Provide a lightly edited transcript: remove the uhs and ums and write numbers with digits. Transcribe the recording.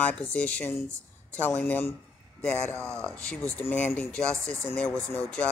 Positions, telling them that she was demanding justice and there was no justice.